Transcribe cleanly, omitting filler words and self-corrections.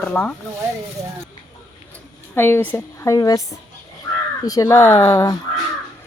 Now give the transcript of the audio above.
ஹைவர்ஸ் யூஸ்வலாக.